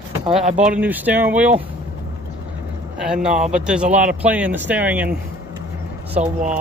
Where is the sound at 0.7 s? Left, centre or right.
Centre.